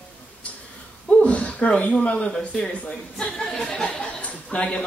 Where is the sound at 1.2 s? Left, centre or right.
Left.